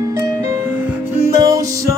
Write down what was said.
Não.